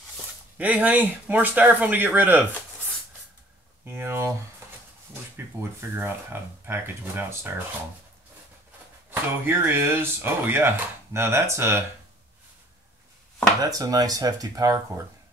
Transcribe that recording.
Hey, honey, more styrofoam to get rid of. You know, I wish people would figure out how to package without styrofoam. So here is, oh yeah, now that's a nice hefty power cord.